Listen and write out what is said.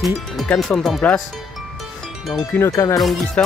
Les cannes sont en place. Donc une canne à longue distance.